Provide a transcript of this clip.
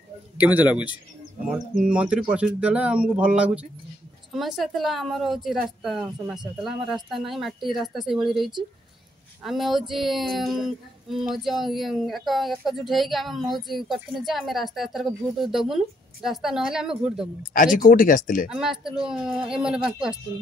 କେମିତି ଲାଗୁଛି? ମନ୍ତ୍ରୀ ପ୍ରତିଶ୍ରୁତି ଦେଲେ ଆମକୁ ଭଲ ଲାଗୁଛି। ସମସ୍ୟା ଥିଲା ଆମର ହେଉଛି ରାସ୍ତା ସମସ୍ୟା ଥିଲା। ଆମର ରାସ୍ତା ନାହିଁ, ମାଟି ରାସ୍ତା ସେଇଭଳି ରହିଛି। ଆମେ ହେଉଛି ଏକଜୁଟ ହେଇକି ଆମେ ହେଉଛି କରିଥିଲୁ ଯେ ଆମେ ରାସ୍ତା ଏଥରକ ଭୋଟ ଦେବୁନୁ, ରାସ୍ତା ନହେଲେ ଆମେ ଭୋଟ ଦେବୁନୁ। ଆଜି କୋଉଠିକି ଆସିଥିଲେ? ଆମେ ଆସିଥିଲୁ MLA ପାଖକୁ ଆସିଥିଲୁ।